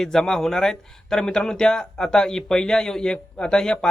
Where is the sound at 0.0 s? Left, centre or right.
Centre.